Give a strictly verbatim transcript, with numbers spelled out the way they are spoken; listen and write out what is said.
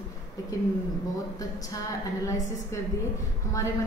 लेकिन बहुत अच्छा एनालिसिस कर दिए हमारे मन।